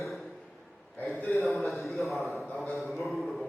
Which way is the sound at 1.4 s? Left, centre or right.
Centre.